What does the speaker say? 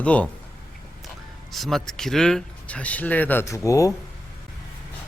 도 스마트 키를 차 실내에다 두고.